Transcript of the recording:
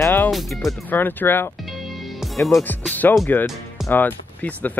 Now we can put the furniture out. It looks so good. Piece of the